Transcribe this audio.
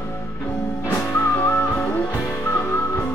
(no speech)